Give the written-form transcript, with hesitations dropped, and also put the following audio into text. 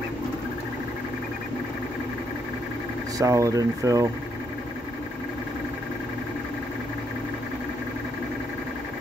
Solid infill.